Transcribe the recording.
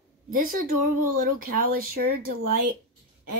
This adorable little cow is sure delight.